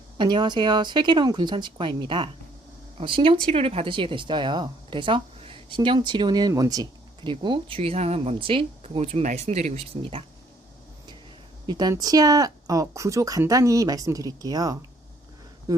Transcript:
안녕하세요. 슬기로운 군산치과입니다. 신경치료를 받으시게 됐어요. 그래서 신경치료는 뭔지 그리고 주의사항은 뭔지 그거 좀 말씀드리고 싶습니다. 일단 치아 구조 간단히 말씀드릴게요.